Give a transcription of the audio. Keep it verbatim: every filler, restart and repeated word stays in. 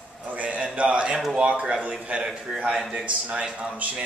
Okay, and uh, Amber Walker, I believe, had a career high in digs tonight. Um, she made